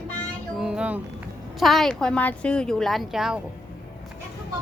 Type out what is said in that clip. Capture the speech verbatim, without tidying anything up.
อืมใช่คอยมาซื้ออยู่ร้านเจ้า